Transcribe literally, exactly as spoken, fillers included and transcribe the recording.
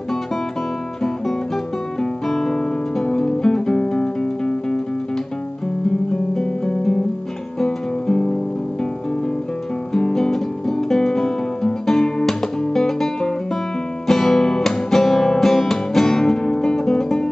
(no speech)